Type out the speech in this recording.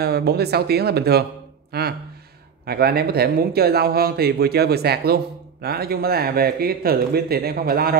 4 tới 6 tiếng là bình thường ha. Hoặc là anh em có thể muốn chơi lâu hơn thì vừa chơi vừa sạc luôn. Đó, nói chung là về cái thời lượng pin thì anh em không phải lo rồi.